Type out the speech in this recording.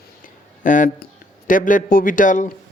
Tablet পবিটাল।